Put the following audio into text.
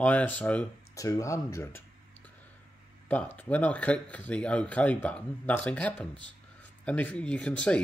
ISO 200. But when I click the OK button, nothing happens. And if you can see,